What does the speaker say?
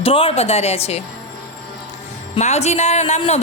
ધ્રોળ પધાર્યા છે. માવજીના નામનો.